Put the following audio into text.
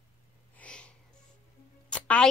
I